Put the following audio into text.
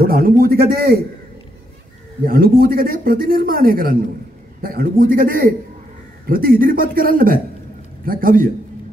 අනුභූතික දේ, මේ අනුභූතික දේ ප්‍රතිනිර්මාණය කරන්න ඕනේ. දැන් අනුභූතික දේ ප්‍රති ඉදිරිපත් කරන්න බෑ. දැන් කවිය.